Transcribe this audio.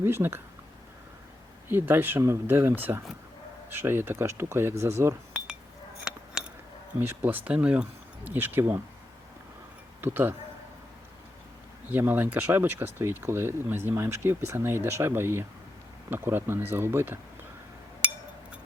Запобіжник. І далі ми дивимося, ще є така штука, як зазор між пластиною і шківом. Тут є маленька шайбочка стоїть, коли ми знімаємо шків, після неї йде шайба, її акуратно не загубити.